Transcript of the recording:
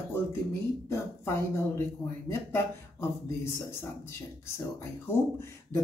Ultimate final requirement of this subject. So I hope that